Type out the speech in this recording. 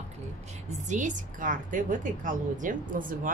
Здесь карты в этой колоде называются.